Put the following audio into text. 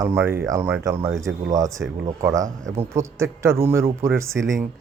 আলমারি টালমারি যেগুলো আছে এগুলো করা, এবং প্রত্যেকটা রুমের উপরের সিলিং।